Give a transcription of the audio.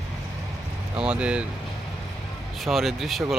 আমাদের শহরের দৃশ্যগুলো।